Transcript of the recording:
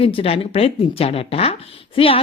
ప్రయత్నించాడట. Shri.